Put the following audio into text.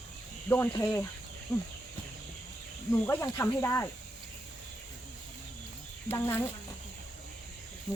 โดนเท หนูก็ยังทำให้ได้ ดังนั้น